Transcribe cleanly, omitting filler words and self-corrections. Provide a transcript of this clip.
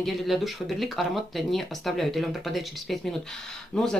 Гели для душа Фаберлик аромат не оставляют, или он пропадает через 5 минут. Но за